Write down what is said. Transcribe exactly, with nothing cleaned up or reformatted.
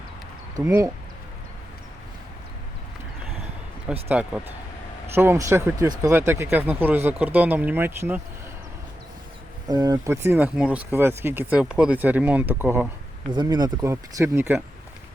Тому ось так от. Що вам ще хотів сказати, так як я знаходжусь за кордоном, Німеччина. Е, По цінах можу сказати, скільки це обходиться ремонт такого, заміна такого підшипника.